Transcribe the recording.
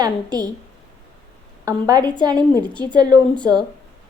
आमटी, आंबाडीचं आणि मिरचीचं लोणचं.